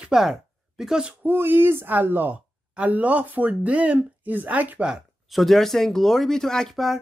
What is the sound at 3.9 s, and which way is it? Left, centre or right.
Speech, right.